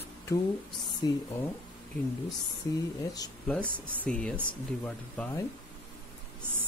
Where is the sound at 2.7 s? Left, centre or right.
Centre.